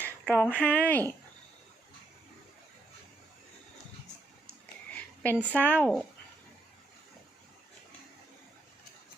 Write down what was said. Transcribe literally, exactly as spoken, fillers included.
ร้องไห้ เป็นเศร้า